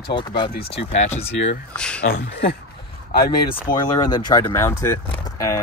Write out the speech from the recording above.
Talk about these two patches here. I made a spoiler and then tried to mount it, and